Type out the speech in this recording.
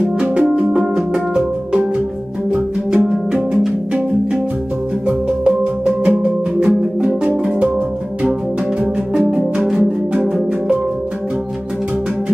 (no speech)